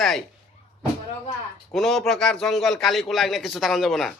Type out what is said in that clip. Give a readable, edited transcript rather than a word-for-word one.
তাই কোনো প্রকার জঙ্গল কালি কোলা এগুলো কিছু থাকান যাব না।